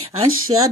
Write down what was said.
À ń ṣe.